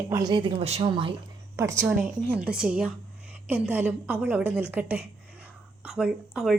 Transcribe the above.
വളരെയധികം വിഷമമായി. പഠിച്ചോനെ, ഇനി എന്താ ചെയ്യുക? എന്തായാലും അവൾ അവിടെ നിൽക്കട്ടെ. അവൾ അവളുടെ.